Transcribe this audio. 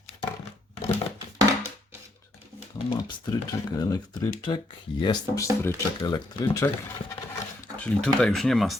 To ma pstryczek elektryczek. Jest pstryczek elektryczek. Czyli tutaj już nie ma.